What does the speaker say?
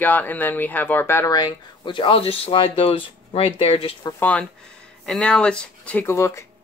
Got, and then we have our Batarang, which I'll just slide those right there just for fun. And now let's take a look.